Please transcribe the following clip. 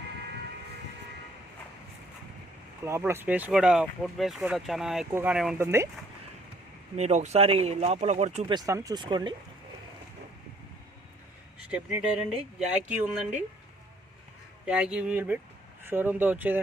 లోపల స్పేస్ కూడా, foot space కూడా చాలా ఎక్కువగానే ఉంటుంది. మీరు ఒకసారి లోపల కూడా చూపిస్తాను, చూసుకోండి. స్టెప్నీ టైర్ అండి, జాకీ ఉందండి. Jackie wheel bit షోరూమ్తో వచ్చేది.